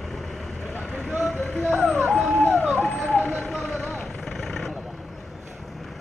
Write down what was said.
తెలుసు కదా, ఎగ్జామ్ ఉన్నది, ఫస్ట్ గేట్ బంద్ చేసుకోవాలి కదా.